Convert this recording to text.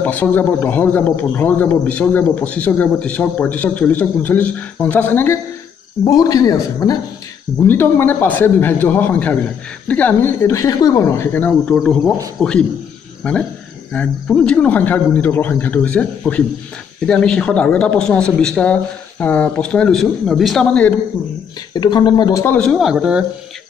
5ক যাব, 10ক যাব, 15ক যাব, 20ক যাব, 25ক যাব, 30ক, 35ক, 40ক, 45, 50, এনেকৈ বহুতখিনি আছে। মানে গুণিতক মানে 5ে বিভাজ্য হোৱা সংখ্যাবিলাক। গতিকে আমি এইটো শেষ কৰিব নোৱাৰোঁ, সেইকাৰণে উত্তৰটো হ'ব অসীম। মানে যিকোনো সংখ্যাৰ গুণিতকৰ সংখ্যাটো হৈছে অসীম। এতিয়া আমি শেষত আৰু এটা প্ৰশ্ন আছে, 20টা প্ৰশ্নই লৈছোঁ। 20টা মানে এইটো খণ্ডত মই 10টা লৈছোঁ, আগতে।